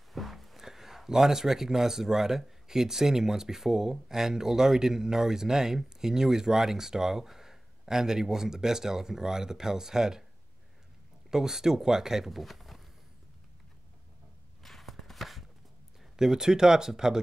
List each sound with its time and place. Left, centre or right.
0.1 s speech: centre
11.2 s speech: centre
12.3 s speech: centre
14.6 s chopping: centre
16.2 s speech: centre